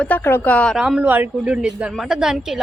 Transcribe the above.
అక్కడ ఒక రాములు వారి గుడి ఉండిద్ది అనమాట. దానికి ఇలా.